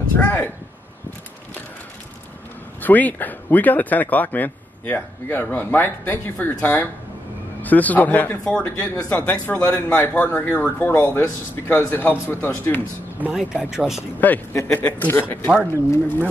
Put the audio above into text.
That's right. Sweet. We got a 10 o'clock, man. Yeah, we got to run. Mike, thank you for your time. So this is what I'm looking forward to getting this done. Thanks for letting my partner here record all this, just because it helps with our students. Mike, I trust him. Hey. It's hard to remember.